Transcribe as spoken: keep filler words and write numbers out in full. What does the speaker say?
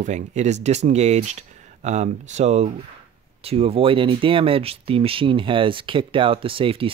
It is disengaged, um, so to avoid any damage, the machine has kicked out the safety.